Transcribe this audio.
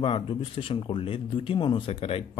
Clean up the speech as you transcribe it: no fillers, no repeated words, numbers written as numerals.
বা আর্দ্র বিশ্লেষণ করলে দুটি মনোস্যাকারাইড।